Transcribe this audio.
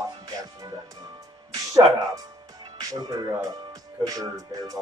Awesome caption back then. Shut up. Cooker verified.